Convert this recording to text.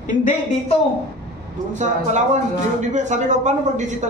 Hindi, dito. Doon sa Palawan. Di ba, sabi ko, paano pag digital?